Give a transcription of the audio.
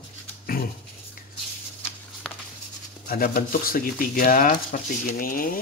Ada bentuk segitiga seperti gini.